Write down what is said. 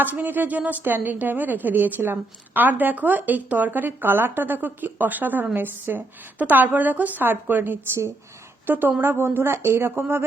5 মিনিটের জন্য স্ট্যান্ডিং টাইমে রেখে দিয়েছিলাম। আর দেখো এই তরকারির কালারটা দেখো কি অসাধারণ এসছে। তো তারপরে দেখো সার্ভ করে নিচ্ছি। তো তোমরা বন্ধুরা এইরকমভাবে।